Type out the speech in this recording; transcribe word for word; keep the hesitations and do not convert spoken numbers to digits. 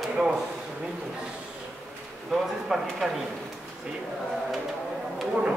Dos. Dos es parque canino, ¿sí? Uno.